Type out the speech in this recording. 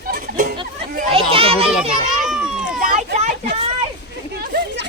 चाय चाय चाय.